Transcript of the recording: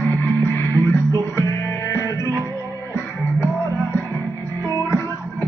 Por eso Pedro ora por los.